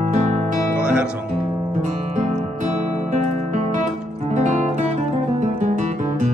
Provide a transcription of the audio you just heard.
Kolla här som.